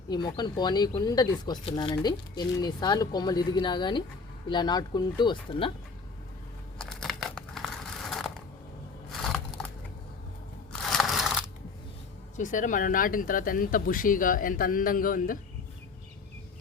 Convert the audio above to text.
ఈ మొక్కను పోనీయకుండా తీసుకొస్తున్నానండి. ఎన్నిసార్లు కొమ్మలు ఇరిగినా కానీ ఇలా నాటుకుంటూ వస్తున్నా. చూసారా, మనం నాటిన తర్వాత ఎంత బుషీగా ఎంత అందంగా ఉందో.